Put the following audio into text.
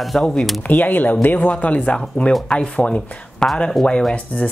Ao vivo. E aí, Léo, devo atualizar o meu iPhone para o iOS